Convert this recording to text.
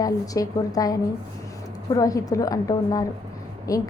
చేకూరుతాయని పురోహితులు అంటూ ఉన్నారు. ఇంకా.